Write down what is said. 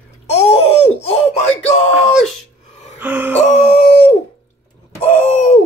Oh! Oh my gosh! Oh! Oh!